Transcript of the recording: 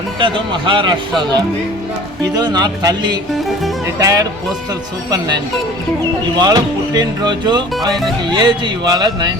ఉంటదు మహారాష్ట్రలో. ఇది నా తల్లి, retired postal superintendent. ఇవాళ పుట్టినరోజు. ఆయనకి ఏజ్ ఇవాళ.